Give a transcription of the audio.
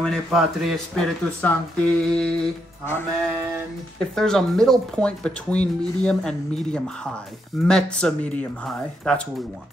Nomine Patri Spiritus Sancti. Amen. If there's a middle point between medium and medium high, mezza medium high, that's what we want.